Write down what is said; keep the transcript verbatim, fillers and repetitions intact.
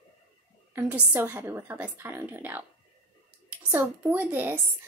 I'm just so happy with how this pattern turned out. So for this,